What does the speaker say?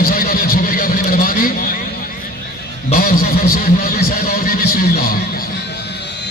صاحب دا شکریہ، بڑی مہربانی۔ باہر ظفر سیٹھ والی صاحب، آؤ جی، بسم اللہ۔